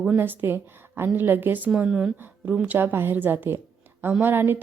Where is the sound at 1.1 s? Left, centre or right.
Right.